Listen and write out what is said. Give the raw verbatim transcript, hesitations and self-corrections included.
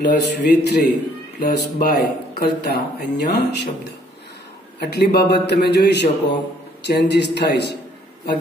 Plus V three plus by કર્તા અન્ય શબ્દ. આટલી બાબત તમે જોઈ શકો, ચેન્જીસ થાય છે.